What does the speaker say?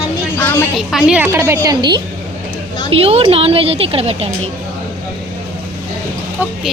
ఆమెకి పన్నీర్ అక్కడ పెట్టండి, pure non veg అయితే ఇక్కడ పెట్టండి. ఓకే.